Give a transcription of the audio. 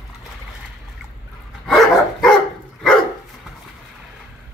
(no speech)